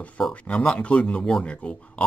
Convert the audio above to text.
I. Now, I'm not including the war nickel.